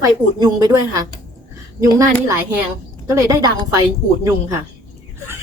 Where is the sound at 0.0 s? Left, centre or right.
Centre.